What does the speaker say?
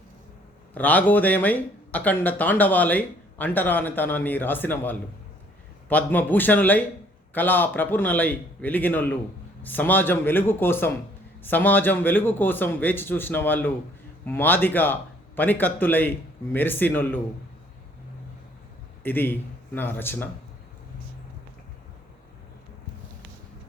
రాగోదయమై అఖండ తాండవాలై అంటరానితనాన్ని రాసిన వాళ్ళు, పద్మభూషణులై కళా ప్రపూర్ణలై వెలిగినొళ్ళు, సమాజం వెలుగు కోసం వేచి చూసిన వాళ్ళు, మాదిగ పనికత్తులై మెరిసినొళ్ళు. ఇది నా రచన.